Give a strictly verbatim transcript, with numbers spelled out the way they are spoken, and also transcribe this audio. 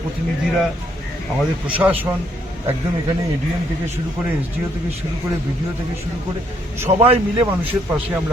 প্রতিনিধিরা, আমাদের প্রশাসন, একদম এখানে এডিএম থেকে শুরু করে এসডিও থেকে শুরু করে বিডিও থেকে শুরু করে সবাই মিলে মানুষের পাশে আমরা।